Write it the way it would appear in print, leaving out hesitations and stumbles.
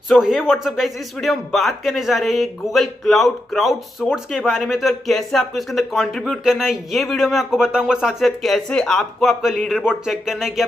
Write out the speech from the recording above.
सो हे WhatsApp guys, इस video में बात करने जा रहे हैं Google cloud crowd source के बारे में। तो कैसे आपको इसके अंदर कंट्रीब्यूट करना है ये वीडियो में आपको बताऊंगा, साथ साथ कैसे आपको आपका leader board check करना है कि आप